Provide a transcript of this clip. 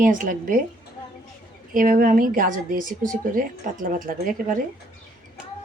পেঁয়াজ লাগবে। এভাবে আমি গাজর দিয়েছি কুচি করে, পাতলা পাতলা করে একেবারে।